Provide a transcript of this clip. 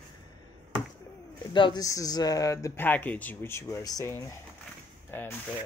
Now this is the package which we are seeing, and